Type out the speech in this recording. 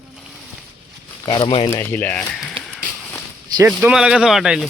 कर्माय नाही हिला. शेठ, तुम्हाला कसं वाटायले?